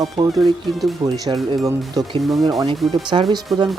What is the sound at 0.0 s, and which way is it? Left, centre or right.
Speech, centre.